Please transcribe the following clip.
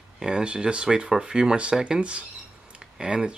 And you should just wait for a few more seconds, and it